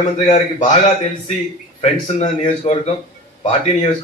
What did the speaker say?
ముఖ్యమంత్రి గారికి బాగా తెలిసి ఫ్రెండ్స్ ఉన్న నియోజకవర్గం, పార్టీ నియోజకవర్గం.